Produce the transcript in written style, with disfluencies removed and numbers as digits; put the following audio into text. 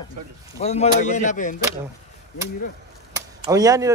मैले यहीँ नापेँ भने त यहीँनिर। अब यहाँनिर।